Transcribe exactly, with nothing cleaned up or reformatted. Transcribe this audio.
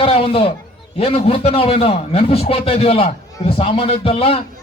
ಒಂದು ಏನು ಗುರುತು ನಾವೇನು ನೆನಪಿಸ್ಕೊಳ್ತಾ ಇದೀವಲ್ಲ, ಇದು ಸಾಮಾನ್ಯದ್ದಲ್ಲ.